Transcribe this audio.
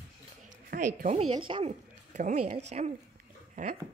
Hej, kom I alle sammen. Kom I alle sammen. Ja.